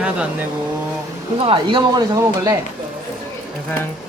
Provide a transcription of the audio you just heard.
하나도 안 내고. 효성아, 이거 먹을래, 저거 먹을래? 항상.